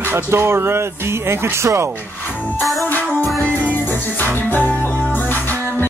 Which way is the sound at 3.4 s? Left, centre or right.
Left.